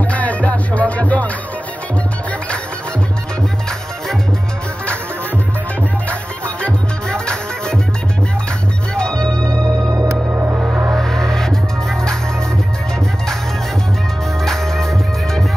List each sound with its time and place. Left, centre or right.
0.0 s music: left
6.0 s music: left
8.9 s organ: centre
9.5 s music: right
11.0 s music: centre
14.4 s music: centre